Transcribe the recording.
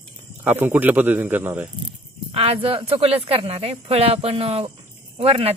आपण कुठल्या पद्धतीने करणार आहे? आज चकोल्याच करणार आहे. फळं आपण वरणात.